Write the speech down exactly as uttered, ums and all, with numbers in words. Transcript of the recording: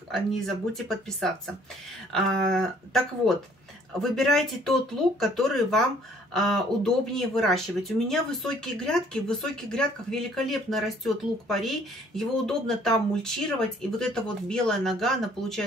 Не забудьте подписаться. А, так вот, выбирайте тот лук, который вам а, удобнее выращивать. У меня высокие грядки, в высоких грядках великолепно растет лук-порей, его удобно там мульчировать, и вот эта вот белая нога, она получается